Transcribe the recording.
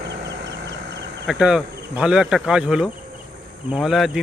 একটা ভালো একটা কাজ হলো মহালয়ার দিন।